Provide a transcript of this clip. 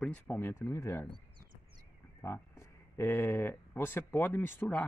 principalmente no inverno. Tá? Você pode misturar.